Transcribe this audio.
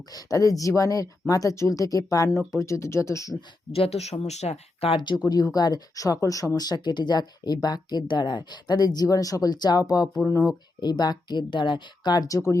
তাদের জীবনের মাথা চুল থেকে পা নখ পর্যন্ত যত যত সমস্যা কার্যকরী হোক আর সকল সমস্যা কেটে যাক এই বাক্যের দ্বারায়। তাদের জীবনের সকল চাওয়া পাওয়া পূর্ণ হোক এই বাক্যের দ্বারায় কার্যকরী।